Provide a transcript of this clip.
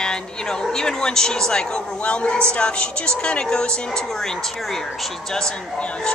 And, you know, even when she's like overwhelmed and stuff, she just kind of goes into her interior. She doesn't, you know,